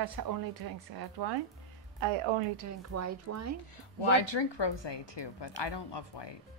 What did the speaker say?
Only drinks red wine. I only drink white wine. Well, I drink rosé too, but I don't love white.